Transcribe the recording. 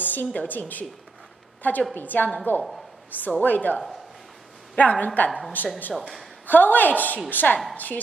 心得进去，他就比较能够所谓的让人感同身受。何谓取善？取。